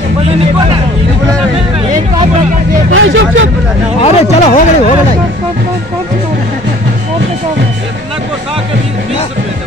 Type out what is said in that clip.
अरे चलो, हो गई, हो गई। इतना गोसा के 20 रुपए।